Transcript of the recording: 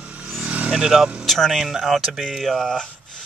Ended up turning out to be.